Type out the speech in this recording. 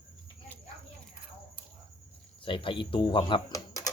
ใส่ผักอีตูพร้อมครับ